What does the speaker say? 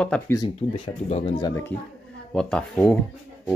Botar piso em tudo, deixar tudo organizado aqui. Botar forro.